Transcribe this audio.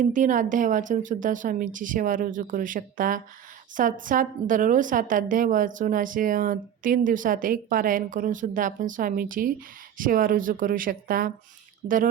3-3 अध्याय वाचूनसुद्धा स्वामींची सेवा रुजू करू शकता. 7-7 दररोज 7 अध्याय वाचून असे 3 दिवसात एक पारायण करूनसुद्धा आपण स्वामीची सेवा रुजू करू शकता. दररोज.